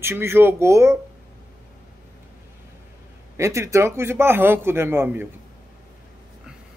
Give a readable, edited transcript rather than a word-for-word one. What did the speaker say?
Time jogou entre trancos e barrancos, né, meu amigo?